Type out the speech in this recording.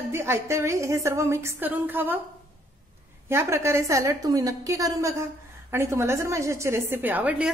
अगदी आयत्या वेळी हे सर्व मिक्स करून खावं. ह्या प्रकारे सॅलड तुम्ही नक्की करून बघा आणि तुम्हाला जर माझी आजची रेसिपी आवडली.